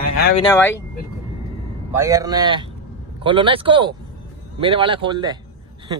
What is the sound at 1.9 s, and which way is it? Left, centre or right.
Speech, centre.